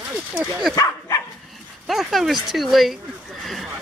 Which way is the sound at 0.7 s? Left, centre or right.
Left.